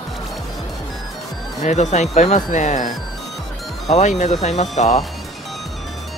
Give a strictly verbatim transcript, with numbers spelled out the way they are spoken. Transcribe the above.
メイドさんいっぱいいますね。可愛いメイドさんいますか？